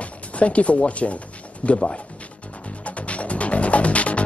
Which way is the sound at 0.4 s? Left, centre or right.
Left.